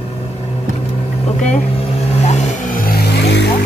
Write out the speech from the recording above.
Ok.